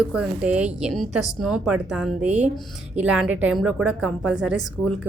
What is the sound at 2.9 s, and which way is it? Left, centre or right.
A woman's voice, centre.